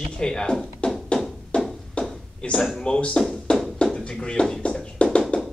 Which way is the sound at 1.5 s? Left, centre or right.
Left.